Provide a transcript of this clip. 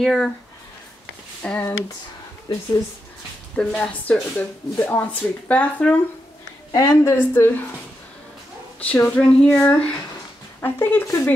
Here, and this is the ensuite bathroom, and there's the children here. I think it could be.